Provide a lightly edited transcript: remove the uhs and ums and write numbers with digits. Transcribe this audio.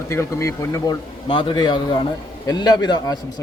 വിദ്യാർത്ഥികൾക്കും ഈ പൊന്നുമോൾ മാതൃകയാകുകയാണ്. എല്ലാവിധ ആശംസകളും.